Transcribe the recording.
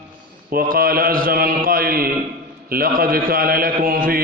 وقال عز من قائل: لقد كان لكم في